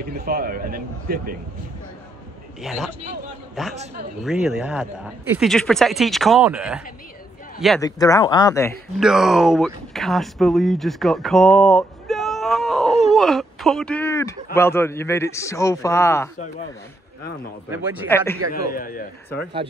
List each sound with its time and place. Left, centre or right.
0.0 s a man's voice: right
2.6 s speech: centre
4.2 s speech: centre
7.8 s speech: centre
9.0 s speech: centre
17.6 s a man's voice: centre
18.0 s speech: centre
18.5 s a man's voice: left